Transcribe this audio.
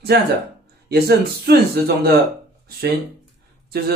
这样子也是顺时钟的旋，就是。